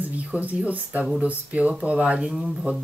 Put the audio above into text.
Z výchozího stavu dospělo prováděním vhodné.